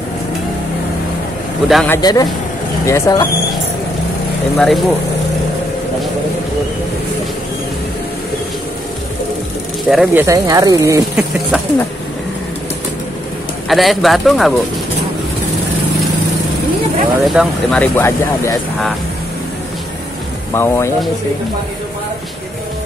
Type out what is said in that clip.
Udang aja deh, biasalah. 5.000. Saya biasanya nyari di sana. Ada es batu nggak, Bu? Ininya berapa? Boleh dong, 5.000 aja biasa. Mau ini sih.